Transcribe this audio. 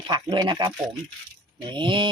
ผักด้วยนะครับผม นี่